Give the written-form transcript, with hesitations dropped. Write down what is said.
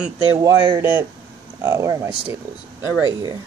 They wired it. Where are my staples? They're right here.